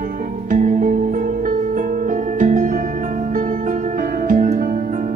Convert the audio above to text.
(no speech)